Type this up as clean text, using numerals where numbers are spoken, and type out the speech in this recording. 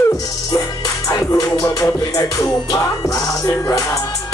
Yeah, I grew up bumping that Tupac, round and round.